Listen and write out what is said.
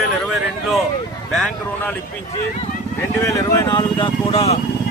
2022లో bank రుణాలు ఇప్పించి 2024 దాకా కూడా.